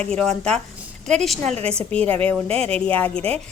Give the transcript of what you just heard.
ಆಗಿರುವಂಥ traditional recipe ರವೆ ಉಂಡೆ ರೆಡಿಯಾಗಿದೆ.